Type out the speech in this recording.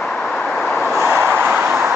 (no speech)